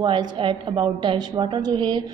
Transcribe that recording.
Boils at about dash. Water जो है।